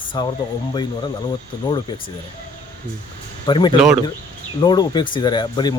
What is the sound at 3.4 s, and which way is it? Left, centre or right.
Speech, centre.